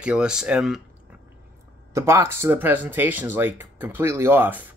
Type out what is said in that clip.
Ridiculous, and the box to the presentation is like completely off.